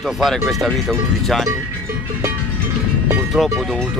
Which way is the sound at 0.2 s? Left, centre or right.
Centre.